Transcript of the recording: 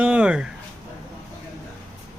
Sir.